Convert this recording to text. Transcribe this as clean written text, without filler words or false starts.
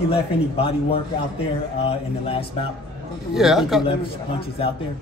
You left any body work out there in the last bout? Yeah, I got left punches out there.